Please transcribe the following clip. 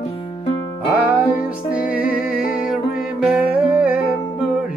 I still remember.